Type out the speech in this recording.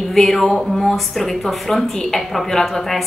Il vero mostro che tu affronti è proprio la tua testa.